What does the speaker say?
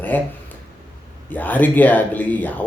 ಯಾರಿಗೇ ಆಗಲಿ ಯಾವ.